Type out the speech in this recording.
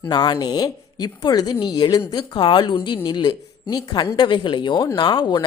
நானே. இப்பொழுது நீ எழுந்து காலூன்றி நில்லு. நீ கண்டவைகளையும் நான் உனக்கு.